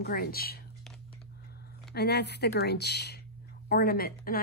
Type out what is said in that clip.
Grinch. And that's the Grinch ornament. And